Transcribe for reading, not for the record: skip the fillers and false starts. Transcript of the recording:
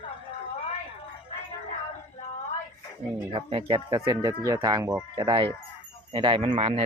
นี่ครับแม่แก๊สก็เส้นเจ้าที่เจ้าทางบอกจะได้ ไม่ได้มันให้